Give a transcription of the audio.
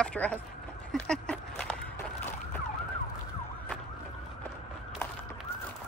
After us.